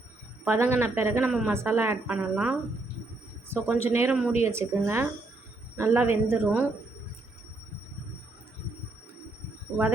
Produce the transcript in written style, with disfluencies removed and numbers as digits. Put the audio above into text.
வதங்கின பிறகு நம்ம மசாலா ஆட் பண்ணலாம். ஸோ கொஞ்சம் நேரம் மூடி வச்சுக்கோங்க, நல்லா வெந்துடும்.